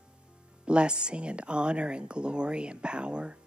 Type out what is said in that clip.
Blessing and honor and glory and power.